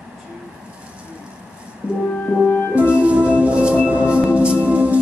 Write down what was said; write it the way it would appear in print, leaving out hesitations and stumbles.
2, 3.